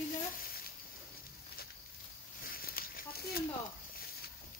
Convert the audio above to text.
കത്തിയുണ്ടോ?